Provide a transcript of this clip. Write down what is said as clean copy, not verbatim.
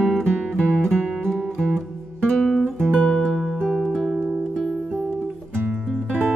(no speech)